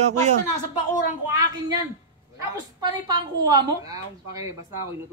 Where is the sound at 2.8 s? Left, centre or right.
Centre.